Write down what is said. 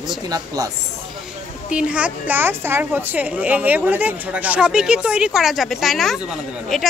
3 had plus. 3 had plus. আর হচ্ছে এগুলোতে সবই কি তৈরি করা যাবে, তাই না? এটা।